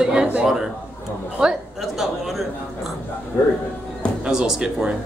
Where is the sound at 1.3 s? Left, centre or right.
Centre.